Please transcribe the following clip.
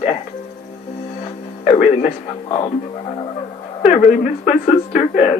Dad. I really miss my mom. I really miss my sister, and